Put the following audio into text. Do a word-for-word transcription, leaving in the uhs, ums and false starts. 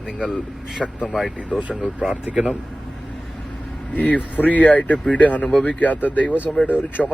നിങ്ങൾ ശക്തമായിട്ട് ഈ ദിവസങ്ങൾ പ്രാർത്ഥിക്കണം. ഈ ഫ്രീ ആയിട്ട് പീഡ അനുഭവിക്കാത്ത ദൈവസഭയുടെ ഒരു ചുമ.